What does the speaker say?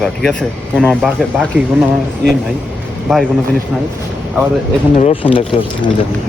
ঠিক আছে, কোনো বাকি কোনো ই নাই, বাকি কোনো জিনিস নাই। আবার এখানে রসুন দেখতে পাচ্ছেন, দেখুন।